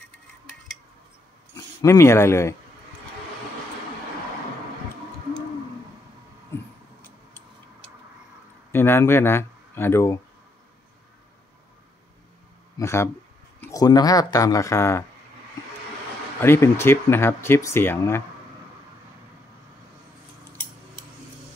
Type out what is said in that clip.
ไม่มีอะไรเลย นี่นั้นเพื่อนนะมาดู นะครับ คุณภาพตามราคา อันนี้เป็นชิปนะครับชิปเสียงนะ